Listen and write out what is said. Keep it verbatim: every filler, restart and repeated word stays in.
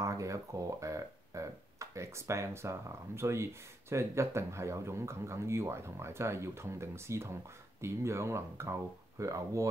嘅一個誒誒、呃 expense 啦嚇，咁所以即係一定係有種耿耿於懷，同埋真係要痛定思痛，點樣能夠去 avoid。